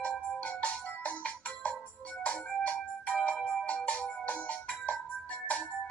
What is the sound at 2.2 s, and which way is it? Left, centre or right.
Music, left.